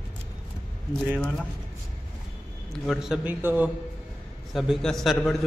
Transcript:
Grey वाला। और सभी का सर्वर जो।